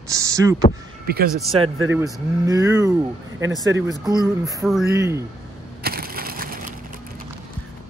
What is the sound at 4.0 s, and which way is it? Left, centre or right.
Speech, centre.